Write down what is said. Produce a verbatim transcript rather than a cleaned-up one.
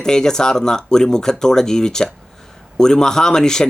തേജസാർന്ന ഒരു മുഖത്തോടെ ജീവിച്ച ഒരു മഹാമനുഷ്യൻ.